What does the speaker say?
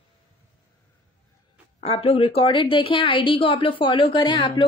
आप लोग रिकॉर्डेड देखें, आईडी को आप लोग फॉलो करें। आप लोग।